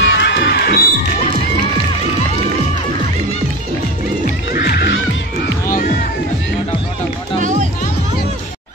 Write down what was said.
Not out, not out, not out.